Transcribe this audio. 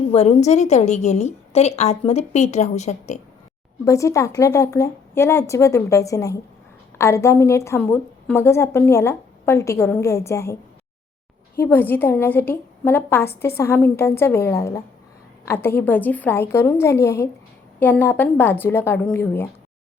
वरून जरी तळली गेली तरी आतमध्ये पीठ राहू शकते. भजी टाकल्या टाकल्या याला अजिबात उलटायचे नाही. अर्धा मिनिट थांबून मगच आपण याला पलटी करून घ्यायचे आहे. ही भजी तळण्यासाठी मला 5 ते 6 मिनिटांचा वेळ लागला. आता ही भजी फ्राय करून झाली आहेत, यांना आपण बाजूला काढून घेऊया.